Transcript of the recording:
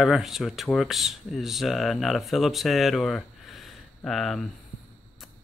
So a Torx is not a Phillips head or